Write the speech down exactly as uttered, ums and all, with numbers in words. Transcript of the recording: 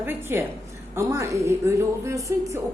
Tabii ki. Ama e, öyle oluyorsun ki o.